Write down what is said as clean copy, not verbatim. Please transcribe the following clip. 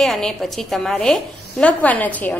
અને પછી તમારે લખવાના છે.